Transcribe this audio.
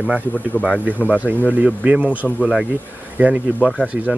माथिपट्टिको भाग देख्नु भएको छ, यिनीहरूले यो बेमौसमको लागि यानि कि बर्खा सिजन।